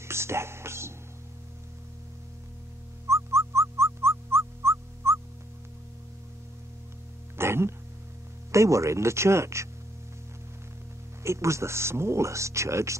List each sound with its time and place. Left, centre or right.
0.0 s music: right
3.1 s music: right
7.3 s music: right
8.5 s speech: right
11.2 s speech: right